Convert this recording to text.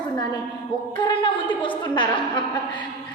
ఒక్కరన్నా ముందుకు వస్తున్నారా?